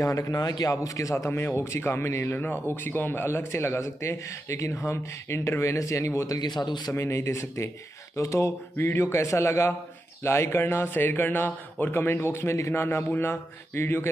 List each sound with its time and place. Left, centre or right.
0.0 s a man's voice: left
6.5 s speech: left
6.9 s a man's voice: left